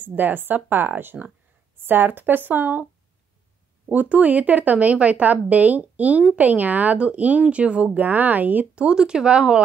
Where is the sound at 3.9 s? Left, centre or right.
Right.